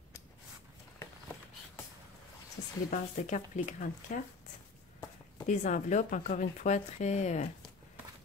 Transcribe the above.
Ça, c'est les bases de cartes pour les grandes cartes. Les enveloppes, encore une fois, très.